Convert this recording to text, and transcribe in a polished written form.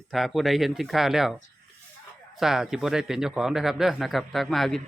ถ้าผู้ใดเห็นสินค้าแล้ว ซ่าสิบ่ได้เป็นเจ้าของนะครับเด้อนะครับทักมาวิน